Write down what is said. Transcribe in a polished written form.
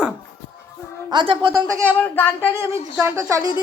আচ্ছা, প্রথম থেকে আবার গানটারই আমি গানটা চালিয়ে দিই।